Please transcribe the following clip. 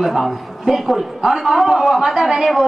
बिल्कुल। माता बहनें।